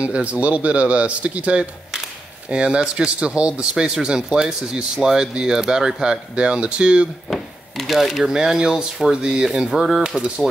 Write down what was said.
There's a little bit of a sticky tape, and that's just to hold the spacers in place as you slide the battery pack down the tube. You've got your manuals for the inverter, for the solar.